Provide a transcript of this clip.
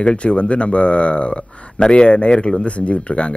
நிகழ்ச்சி வந்து நம்ம நிறைய நேயர்கள் வந்து செஞ்சுக்கிட்டு இருக்காங்க.